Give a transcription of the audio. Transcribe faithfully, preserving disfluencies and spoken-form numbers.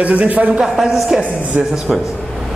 Às vezes a gente faz um cartaz e esquece de dizer essas coisas.